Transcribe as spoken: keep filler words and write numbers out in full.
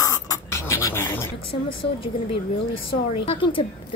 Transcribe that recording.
Next episode, you're gonna be really sorry. Talking to